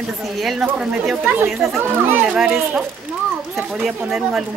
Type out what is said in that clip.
Si él nos prometió que podía hacerse como un bulevar esto, se podía poner un alumbrado.